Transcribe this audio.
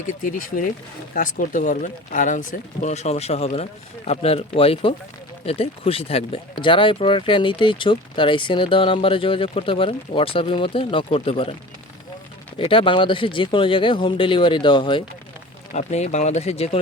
থেকে 30 মিনিট কাজ করতে পারবেন আরামসে, কোনো সমস্যা হবে না। আপনার ওয়াইফও এতে খুশি থাকবে। যারা এই প্রোডাক্টটা নিতে ইচ্ছুক তারা স্ক্রিনে দেওয়া নাম্বারে যোগাযোগ করতে পারেন, হোয়াটসঅ্যাপের মধ্যে নক করতে পারেন। এটা বাংলাদেশের যে কোনো জায়গায় হোম ডেলিভারি দেওয়া হয়। আপনি বাংলাদেশের যে কোনো